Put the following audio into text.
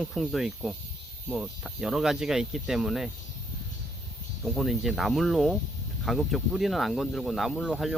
콩도 있고 뭐 여러 가지가 있기 때문에 요거는 이제 나물로 가급적 뿌리는 안 건들고 나물로 활용.